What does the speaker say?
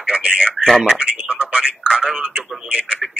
ஆமா. நீங்க சொன்ன மாதிரி கடவுள் துகள்களை கண்டுபிடிச்சு.